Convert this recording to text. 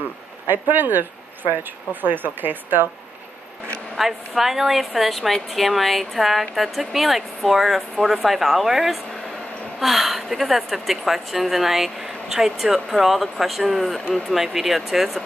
I put it in the fridge. Hopefully it's okay still. I finally finished my TMI tag. That took me like 4 to 5 hours. Because that's 50 questions and I tried to put all the questions into my video too, so.